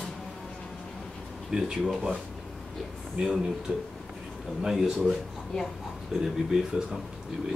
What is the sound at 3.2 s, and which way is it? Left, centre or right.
Speech, centre.